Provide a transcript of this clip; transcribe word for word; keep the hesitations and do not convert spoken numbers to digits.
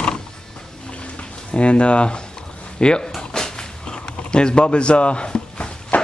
And, uh, yep. There's Bubba's, uh,